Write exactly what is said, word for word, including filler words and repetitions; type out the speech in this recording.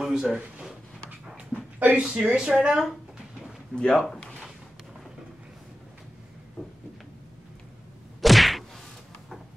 Loser. Are you serious right now? Yep.